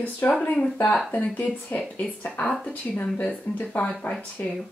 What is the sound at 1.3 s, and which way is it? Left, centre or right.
Speech, left.